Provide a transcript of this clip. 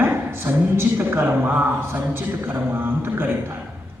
ಸಂಚಿತ ಕರ್ಮ, ಸಂಚಿತ ಕರ್ಮ ಅಂತ ಕರೀತಾರೆ.